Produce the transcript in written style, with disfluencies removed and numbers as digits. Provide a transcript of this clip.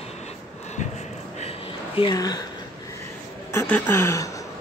Yeah.